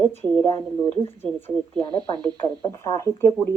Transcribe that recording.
ചേരാനല്ലൂരിൽ ജനിച്ച വ്യക്തിയാണ് പണ്ഡിറ്റ് കറുപ്പൻ. സാഹിത്യ